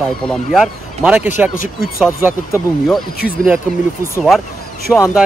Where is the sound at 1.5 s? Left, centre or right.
Left.